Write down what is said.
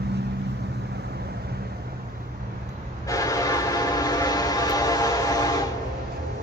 (no speech)